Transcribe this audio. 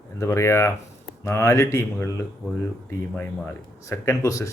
എന്താ പറയുക, 4 ടീമുകളിൽ ഒരു ടീമായി മാറി. Second position.